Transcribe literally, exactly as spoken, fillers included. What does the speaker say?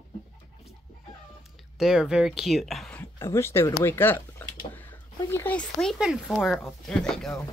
They are very cute. I wish they would wake up. What are you guys sleeping for? Oh, there they go.